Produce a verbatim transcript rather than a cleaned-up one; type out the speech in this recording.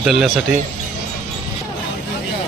बदलण्यासाठी.